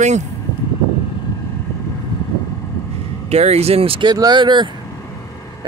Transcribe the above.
Gary's in the skid loader.